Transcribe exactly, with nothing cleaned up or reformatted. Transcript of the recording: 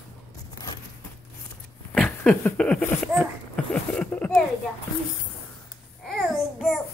There we go. There we go.